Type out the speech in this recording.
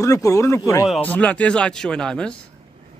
Urinib ko'ring, urinib ko'ring. Yo'q. Siz bilan tez aytish o'ynaymiz.